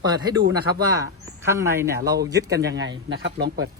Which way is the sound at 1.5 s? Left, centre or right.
Centre.